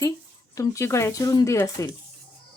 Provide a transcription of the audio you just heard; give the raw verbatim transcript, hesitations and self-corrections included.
ती तुमची गळ्याची रुंदी असेल.